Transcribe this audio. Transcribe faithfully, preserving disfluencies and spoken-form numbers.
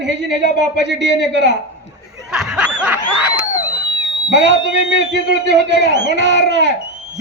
ह्याची ह्याच्या बापाची डीएनए करा. बघा तुम्ही, मिळती जुळती होते का? होणार नाही.